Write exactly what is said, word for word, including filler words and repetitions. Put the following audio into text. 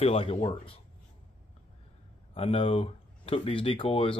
Feel like it works. I know, took these decoys.